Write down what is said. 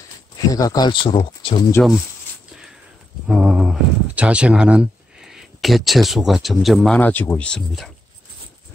해가 갈수록 점점 자생하는 개체수가 점점 많아지고 있습니다.